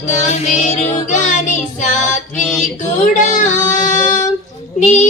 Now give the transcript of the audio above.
మెరుగని సాత్వికుడా నీ.